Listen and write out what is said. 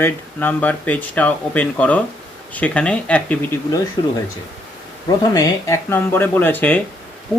Number পেজটা open করো, সেখানে অ্যাক্টিভিটিগুলো শুরু হয়েছে। প্রথমে 1 নম্বরে বলেছে।